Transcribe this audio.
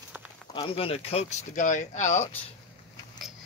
I'm going to coax the guy out.